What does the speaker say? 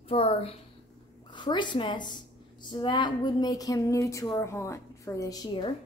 for Christmas, so that would make him new to our haunt for this year.